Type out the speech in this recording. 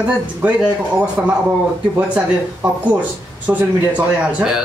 गइरहेको अवस्थामा अब त्यो बच्चाले of course social media चलाइहाल्छ।